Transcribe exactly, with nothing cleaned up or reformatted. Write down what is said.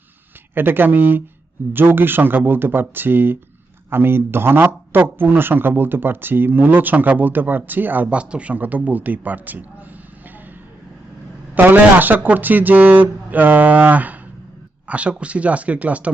এটাকে আমি যৌগিক সংখ্যা বলতে পারছি, আমি ধনাত্মক পূর্ণ সংখ্যা বলতে পারছি, মূলদ সংখ্যা বলতে পারছি, আর বাস্তব সংখ্যা তো বলতেই পারছি। তাহলে আশা করছি যে আশা করছি যে আজকের ক্লাসটা।